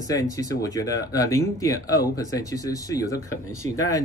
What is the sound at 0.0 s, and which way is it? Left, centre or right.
Speech, centre.